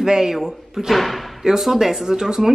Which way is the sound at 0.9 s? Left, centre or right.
Centre.